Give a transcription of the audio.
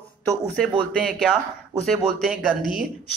तो उसे बोलते हैं क्या? उसे बोलते हैं गंधीय।